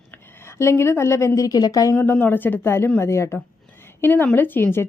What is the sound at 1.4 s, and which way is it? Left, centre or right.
Speech, left.